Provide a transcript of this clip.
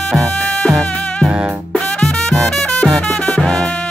(no speech)